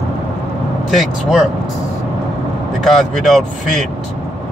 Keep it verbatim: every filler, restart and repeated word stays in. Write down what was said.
Takes works, because without faith,